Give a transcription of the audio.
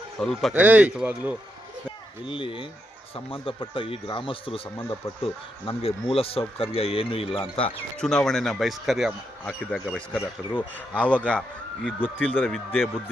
ಸ್ವಲ್ಪ ಖಂಡಿತವಾಗ್ಲೂ ಇಲ್ಲಿ ಸಂಬಂಧಪಟ್ಟ ಈ ಗ್ರಾಮಸ್ಥರು ಸಂಬಂಧಪಟ್ಟು ನಮಗೆ ಮೂಲ ಸೌಕರ್ಯ ಏನೂ ಇಲ್ಲ ಅಂತ ಚುನಾವಣೆನ ಬಹಿಷ್ಕಾರ ಹಾಕಿದಾಗ ಬಹಿಷ್ಕಾರ ಹಾಕಿದ್ರು. ಆವಾಗ ಈ ಗೊತ್ತಿಲ್ಲದ ವಿದ್ಯೆ ಬುದ್ಧಿ.